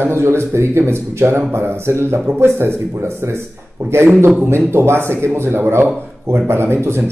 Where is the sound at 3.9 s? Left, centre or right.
Right.